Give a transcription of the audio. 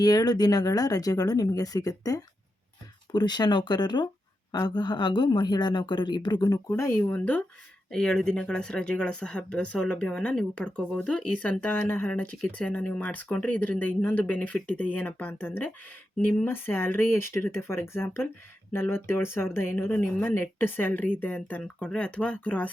7 ದಿನಗಳ ರಜೆಗಳು ನಿಮಗೆ ಸಿಗುತ್ತೆ. ಪುರುಷ ನೌಕರರು ಹಾಗೂ ಮಹಿಳಾ ನೌಕರರು ಇಬ್ರಿಗೂ ಕೂಡ ಈ ಒಂದು 7 ದಿನಗಳ ರಜೆಗಳ ಸಹ ಸೌಲಭ್ಯವನ್ನು ನೀವು ಪಡ್ಕೋಬೋದು. ಈ ಸಂತಾನಹರಣ ಚಿಕಿತ್ಸೆಯನ್ನು ನೀವು ಮಾಡಿಸ್ಕೊಂಡ್ರೆ ಇದರಿಂದ ಇನ್ನೊಂದು ಬೆನಿಫಿಟ್ ಇದೆ. ಏನಪ್ಪ ಅಂತಂದರೆ, ನಿಮ್ಮ ಸ್ಯಾಲ್ರಿ ಎಷ್ಟಿರುತ್ತೆ, ಫಾರ್ ಎಕ್ಸಾಂಪಲ್ 47,500 ನಿಮ್ಮ ನೆಟ್ ಸ್ಯಾಲ್ರಿ ಇದೆ ಅಂತ ಅಂದ್ಕೊಂಡ್ರೆ ಅಥವಾ ಗ್ರಾಸ್.